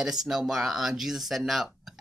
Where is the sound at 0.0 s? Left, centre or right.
Centre.